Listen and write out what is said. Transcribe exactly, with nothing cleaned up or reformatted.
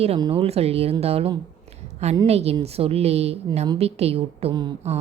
நூல்கள் இருந்தாலும் அன்னையின் சொல்லே நம்பிக்கையூட்டும்.